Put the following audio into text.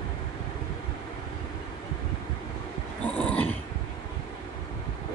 (no speech)